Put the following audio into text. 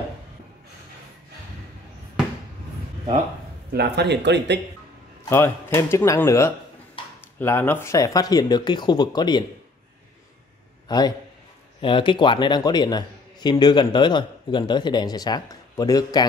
Đó là phát hiện có điện tích. Rồi thêm chức năng nữa là nó sẽ phát hiện được cái khu vực có điện. Đây, cái quạt này đang có điện này, khi đưa gần tới thôi, gần tới thì đèn sẽ sáng, và đưa càng.